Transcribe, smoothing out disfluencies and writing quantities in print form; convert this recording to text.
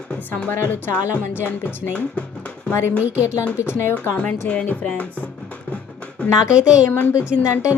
సంబరాలు చాలా మంచిగా అనిపించినాయి. మరి మీకు ఎట్లా అనిపించినాయో కామెంట్ చేయండి ఫ్రెండ్స్. నాకైతే ఏమనిపించిందంటే.